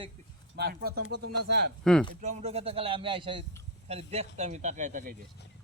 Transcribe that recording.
মাস প্রথম প্রথম না স্যার, এই টমেটো খেতে খালি আমি আইসা খালি দেখতাম, আমি তাকাই তাকাই যে।